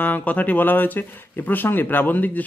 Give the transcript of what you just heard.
কথাটি বলা হয়েছে? এ প্রসঙ্গে প্রাবন্ধিক যে